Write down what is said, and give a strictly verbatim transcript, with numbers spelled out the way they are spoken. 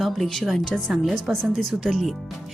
प्रेक्षकांच्या चांगल्याच पसंतीस उतरली आहे.